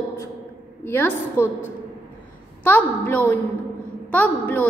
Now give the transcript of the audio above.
يسقط. طبل، طبل.